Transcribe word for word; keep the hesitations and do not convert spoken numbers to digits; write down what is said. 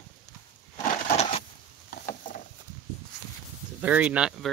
It's a very nice, very.